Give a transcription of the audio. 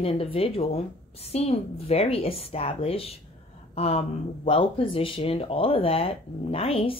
Individual seemed very established, well positioned, all of that, nice.